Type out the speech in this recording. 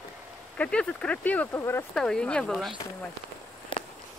Капец, от крапивы повырастала, ее не было. Снимать.